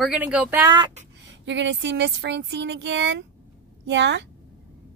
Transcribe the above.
We're going to go back. You're going to see Miss Francine again. Yeah?